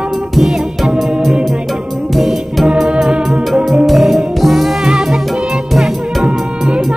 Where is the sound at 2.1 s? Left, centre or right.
Centre.